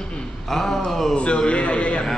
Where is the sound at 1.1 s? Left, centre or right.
Left.